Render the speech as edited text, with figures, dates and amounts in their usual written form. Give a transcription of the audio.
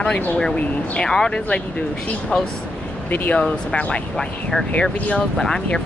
I don't even wear weave. And all this lady do, she posts videos about like her hair videos, but I'm here.